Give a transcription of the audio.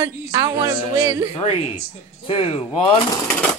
I don't want him to win. 3, 2, 1.